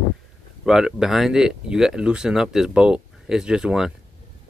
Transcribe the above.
Right behind it, you got to loosen up this bolt. It's just one.